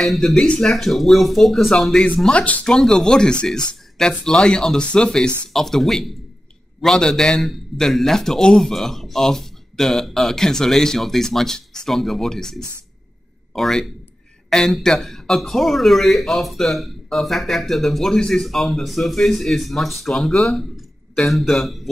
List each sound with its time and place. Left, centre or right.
0.0 s a man's voice: centre
2.4 s speech: centre
2.7 s a man's voice: centre